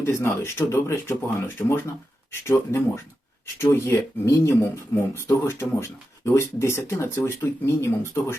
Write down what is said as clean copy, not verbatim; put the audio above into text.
Люди знали, що добре, що погано, що можна, що не можна, що є мінімумом з того, що можна. І ось десятина – це ось той мінімум з того,